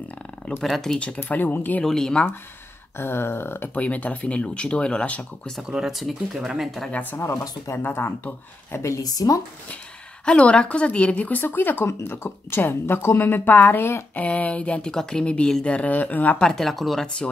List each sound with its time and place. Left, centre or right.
0.6 s speech: centre
0.9 s speech: centre
1.9 s speech: centre
3.0 s speech: left
3.7 s speech: centre
5.6 s speech: centre
6.9 s speech: left
7.2 s speech: left
8.7 s a woman's voice: left
10.2 s speech: centre
16.4 s speech: centre